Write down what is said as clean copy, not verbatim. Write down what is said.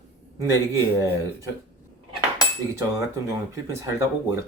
근데 이게 저 같은 경우는 필리핀 살다 오고 이렇게.